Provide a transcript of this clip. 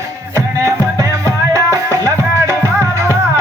એણે મને માયા લગાડી મારવા.